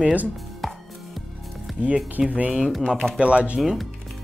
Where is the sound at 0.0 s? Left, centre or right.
Right.